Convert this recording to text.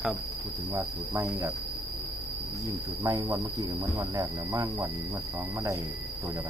ครับ พูดถึงว่าสูตรใหม่กับ ยิ่งสูตรใหม่งวดเมื่อกี้ก็เหมือนงวดแรกแล้วมางวดนี้งวดสองมาได้ตัวเดียวกัน